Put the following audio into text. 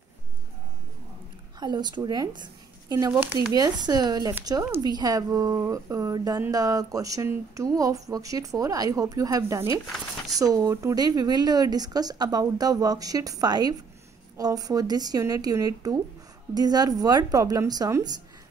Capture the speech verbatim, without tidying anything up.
Hello students, in our previous uh, lecture we have uh, uh, done the question two of worksheet four. I hope you have done it. So today we will uh, discuss about the worksheet five of uh, this unit, unit two. These are word problem sums.